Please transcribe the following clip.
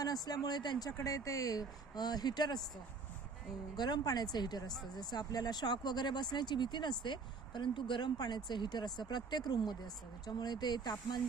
असल्यामुळे त्यांच्याकडे ते हीटर असतं, गरम पाण्याचं हीटर असतं. जसं आपल्याला शॉक वगैरे बसण्याची भीती नसते, परंतु गरम पाण्याचं हीटर असतं, प्रत्येक रूममध्ये असतं. त्याच्यामुळे ते तापमान.